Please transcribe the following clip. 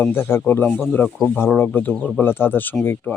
দেখা করলাম। বন্ধুরা, খুব ভালো লাগলো দুপুরবেলা তাদের সঙ্গে একটু।